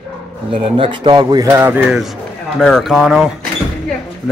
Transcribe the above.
And then the next dog we have is Americano. And